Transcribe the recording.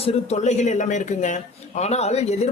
சிறு தொல்லைகள் எல்லாமே இருக்குங்க. ஆனால்.